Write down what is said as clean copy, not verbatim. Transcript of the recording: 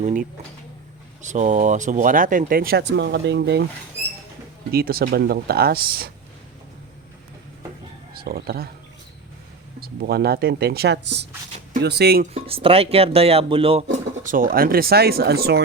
Unit. So, subukan natin 10 shots, mga kabengbeng, dito sa bandang taas. So, tara. Subukan natin 10 shots using Striker Diabolo. So, unresized, unsorted.